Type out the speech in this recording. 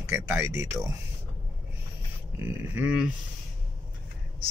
Kaya tayo dito.